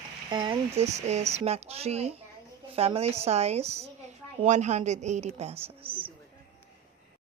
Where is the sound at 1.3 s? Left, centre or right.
Right.